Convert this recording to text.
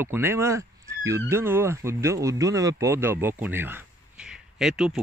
Нема и от Дунава по-дълбоко нема. Ето.